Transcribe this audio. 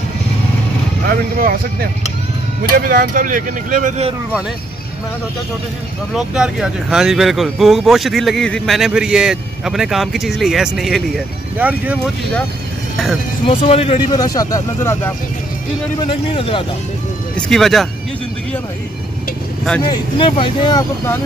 आप इनके पास आ सकते हैं। मुझे विधान साहब लेके निकले हुए थे रुलवाने, मैंने सोचा छोटी सी व्लॉग तैयार किया जाए। हाँ जी बिल्कुल, भूख बहुत शदीद लगी थी, मैंने फिर ये अपने काम की चीज़ ली है, इसने ये ली है। यार ये वो चीज़ है, समोसों वाली रेड़ी पे रश आता है, नजर आता है, इस रेड़ी पे नहीं नजर आता। इसकी वजह ये जिंदगी है भाई। हाँ। इसमें इतने फायदे हैं आपको बता।